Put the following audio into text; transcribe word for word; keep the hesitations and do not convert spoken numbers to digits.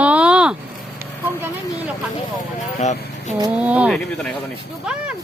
คงจะไม่มีหรอกค่ะพี่โอนะ ครับ โอ้ ผู้ใหญ่นิ่มอยู่ตรงไหนครับตอนนี้ อยู่บ้าน